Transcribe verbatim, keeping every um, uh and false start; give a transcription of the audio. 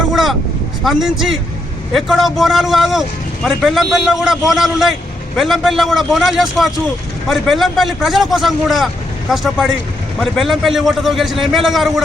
కూడా స్పందించి ఎక్కడో బోనాలు కాదు, మరి బెల్లంపల్లిలో కూడా బోనాలు ఉన్నాయి, బెల్లంపల్లిలో కూడా బోనాలు చేసుకోవచ్చు. మరి బెల్లంపల్లి ప్రజల కోసం కూడా కష్టపడి మరి బెల్లంపల్లి ఓటుతో గెలిచిన ఎమ్మెల్యే గారు కూడా.